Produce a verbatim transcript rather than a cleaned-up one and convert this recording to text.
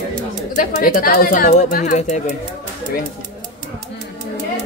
Esta estaba usando vos, pues, este, pues.